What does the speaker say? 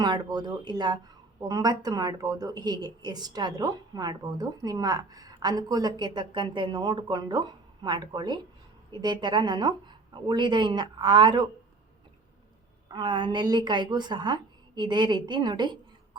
ಮಾಡ್ಬೋದು, ಇಲ್ಲ 9 ಮಾಡ್ಬೋದು, ಹೀಗೆ ಎಷ್ಟಾದರೂ ಮಾಡ್ಬೋದು. ನಿಮ್ಮ ಅನುಕೂಲಕ್ಕೆ ತಕ್ಕಂತೆ ನೋಡಿಕೊಂಡು ಮಾಡ್ಕೊಳ್ಳಿ. ಇದೇ ಥರ ನಾನು ಉಳಿದ ಇನ್ನು 6 ನೆಲ್ಲಿಕಾಯಿಗೂ ಸಹ ಇದೇ ರೀತಿ ನೋಡಿ.